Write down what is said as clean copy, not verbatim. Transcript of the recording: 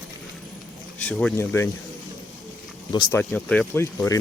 Сьогодні день достатньо теплий.